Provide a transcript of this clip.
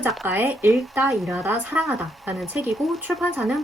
작가의 읽다 일하다 사랑하다 라는 책이고 출판사는